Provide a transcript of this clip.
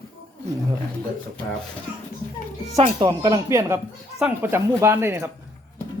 นี่ครับ เบิดสภาพ สร้างตอมกำลังเปลี่ยนครับสร้างประจำหมู่บ้านได้เนี่ยครับ